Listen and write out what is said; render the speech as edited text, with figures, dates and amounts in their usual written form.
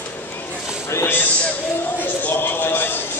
Reyes has walked twice.